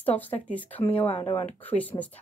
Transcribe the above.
Stuffs like this coming around Christmas time.